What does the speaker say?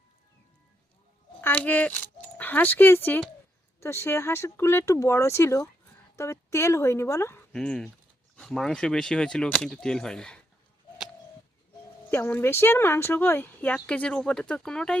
আগে হাঁস খেয়েছি, তো সে হাঁসগুলো একটু বড় ছিল, তবে তেল হয়নি বলো। মাংস বেশি হয়েছিল কিন্তু তেল হয়নি। তেমন বেশি আর মাংস কই, 1 কেজির উপরে তো কোনোটাই।